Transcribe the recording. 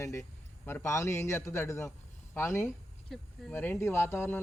అండి. మరి పావని ఏం చేస్తుంది అడుగుదాం. పావని, మరేంటి వాతావరణం?